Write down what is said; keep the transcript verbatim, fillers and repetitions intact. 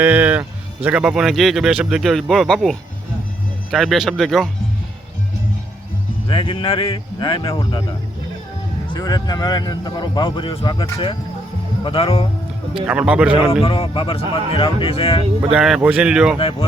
જગા બાપુને કહે કે બે શબ્દ કયો. બોલો બાપુ, કાંઈ બે શબ્દ કયો. જય ગિરનારી, જય મેહુર દાદા. શિવરેતના મેળાની અંદર તમારું ભાવભર્યું સ્વાગત છે. પધારો. આપણે બાબર સમાજની કરો, બાબર સમાજની રાવટી છે. બધા ભોજન લ્યો. બધાય.